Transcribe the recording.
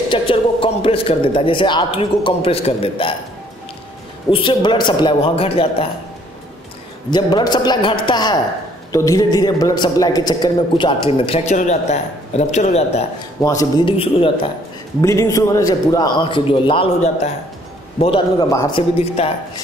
Structure को compress कर देता है, जैसे आर्टरी को कंप्रेस कर देता है, उससे ब्लड सप्लाई वहाँ घट जाता है। जब ब्लड सप्लाई घटता है तो धीरे धीरे ब्लड सप्लाई के चक्कर में कुछ आर्टरी में फ्रैक्चर हो जाता है, रप्चर हो जाता है, वहाँ से ब्लीडिंग शुरू हो जाता है। ब्लीडिंग शुरू होने से पूरा आँख जो लाल हो जाता है, बहुत आदमी का बाहर से भी दिखता है।